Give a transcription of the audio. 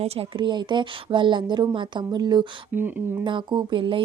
చక్రి అయితే వాళ్ళందరూ మా తమ్ముళ్ళు, నాకు పెళ్ళై.